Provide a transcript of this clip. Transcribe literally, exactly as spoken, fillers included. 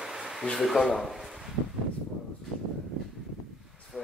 Już wykonał swoją służbę. Swoje